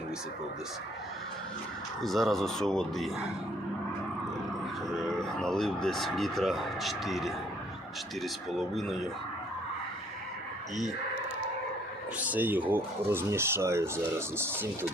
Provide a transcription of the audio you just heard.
Висипав десь. І зараз ось води. Налив десь літра 4, 4,5. І все його розмішаю зараз із всім тут.